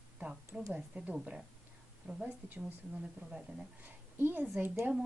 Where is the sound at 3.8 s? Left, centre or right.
Right.